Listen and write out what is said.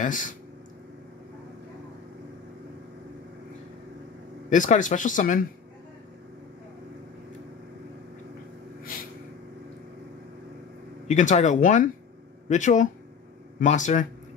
This card is special summon. You can target one ritual monster.